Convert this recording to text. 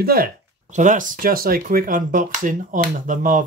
There. So that's just a quick unboxing on the Marvel.